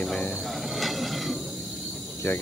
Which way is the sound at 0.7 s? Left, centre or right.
Centre.